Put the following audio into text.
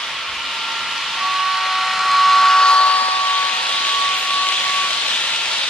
(no speech)